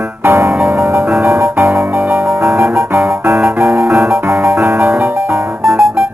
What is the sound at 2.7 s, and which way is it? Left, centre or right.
Music, centre.